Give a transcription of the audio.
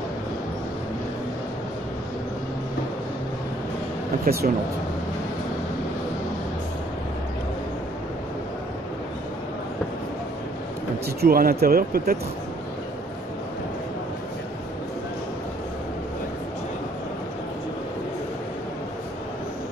Impressionnante. Un petit tour à l'intérieur peut-être.